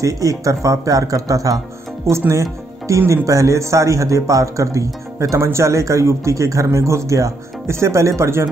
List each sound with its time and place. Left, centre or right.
0.0 s speech: right
2.0 s speech: right